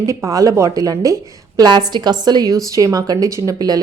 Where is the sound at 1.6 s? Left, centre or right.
Right.